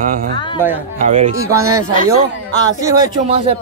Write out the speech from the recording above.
Vaya. A ver. Y cuando se salió, así fue hecho más.